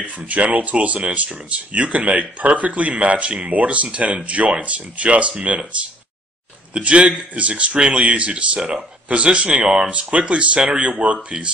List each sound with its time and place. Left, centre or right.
0.2 s a man's voice: right